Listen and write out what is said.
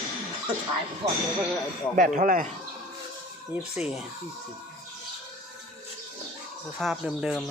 ถ่ายไปก่อนเลยก็ แบตเท่าไหร่24สภาพเดิมๆ